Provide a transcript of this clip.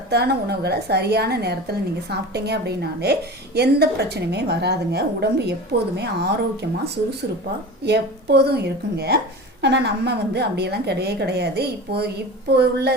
சத்தான உணவுகளை சரியான நேரத்தில் நீங்கள் சாப்பிட்டீங்க அப்படின்னாலே எந்த பிரச்சனையுமே வராதுங்க. உடம்பு எப்போதுமே ஆரோக்கியமாக சுறுசுறுப்பாக எப்போதும் இருக்குங்க. ஆனால் நம்ம வந்து அப்படியெல்லாம் கிடையவே கிடையாது. இப்போ உள்ள